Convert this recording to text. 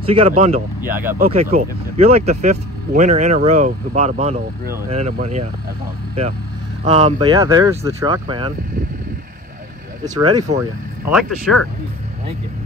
So you got a bundle? Yeah, I got a bundle. Okay, cool. Yep. You're like the fifth winner in a row who bought a bundle. Really? And ended up winning, yeah. That's awesome. Yeah. But yeah, there's the truck, man. It's ready for you. I like the shirt. Thank you.